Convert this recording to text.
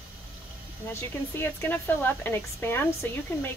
And as you can see, it's going to fill up and expand, so you can make